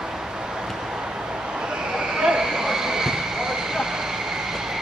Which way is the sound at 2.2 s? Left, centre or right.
Centre.